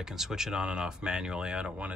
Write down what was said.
I can switch it on and off manually. I don't want